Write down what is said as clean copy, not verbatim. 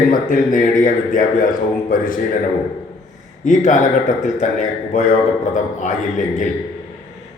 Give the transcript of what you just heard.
ജന്മത്തിൽ നേടിയ വിദ്യാഭ്യാസവും പരിശീലനവും ഈ കാലഘട്ടത്തിൽ തന്നെ ഉപയോഗപ്രദം ആയില്ലെങ്കിൽ.